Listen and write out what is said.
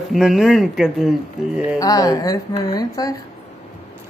מנויים כדי שיהיה. 1,000 מנויים צריך?